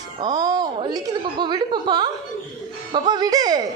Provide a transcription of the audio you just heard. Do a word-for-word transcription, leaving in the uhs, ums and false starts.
ஓ வலிக்குது பாப்பா, விடு பாப்பா, பாப்பா விடு.